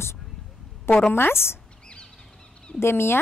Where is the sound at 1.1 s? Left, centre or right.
Left.